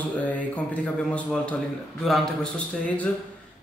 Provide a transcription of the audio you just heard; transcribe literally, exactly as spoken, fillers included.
Eh, I compiti che abbiamo svolto durante questo stage.